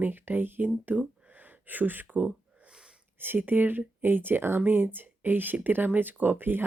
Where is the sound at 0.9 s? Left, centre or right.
Right.